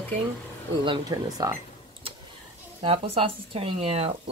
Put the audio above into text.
Looking. Ooh, let me turn this off. The applesauce is turning out.